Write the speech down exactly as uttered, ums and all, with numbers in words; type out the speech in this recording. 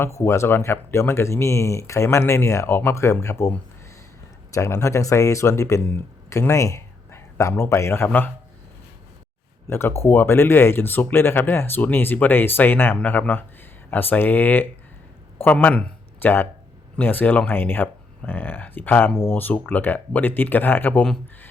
มาคั่วซะก่อนครับ เดี๋ยวมันก็สิมีไขมันในเนื้อออกมาเพิ่มครับผม จากนั้นเราจั่งใส่ส่วนที่เป็นเครื่องในตามลงไปเนาะครับเนาะ แล้วก็คั่วไปเรื่อยๆจนสุกเลยนะครับเด้อสูตรนี้สิบ่ได้ใส่น้ำนะครับเนาะ อาศัยความมันจากเนื้อเสือร้องไห้นี่ครับอ่าสิพาหมูสุกแล้วก็บ่ได้ติดกระทะครับผม